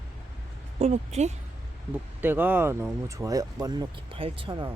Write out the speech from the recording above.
꿀복지? 목대가 너무 좋아요. 먼로키 8,000원.